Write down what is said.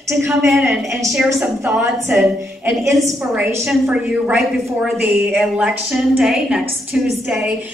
To come in and share some thoughts and inspiration for you right before the election day next Tuesday.